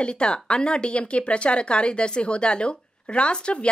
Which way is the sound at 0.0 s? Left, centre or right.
Left.